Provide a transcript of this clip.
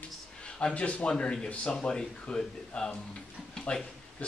I'm just wondering if somebody could, like, the